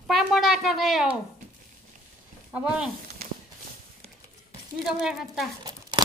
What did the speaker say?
Vamos a correo. A ver. Mira, voy a cantar.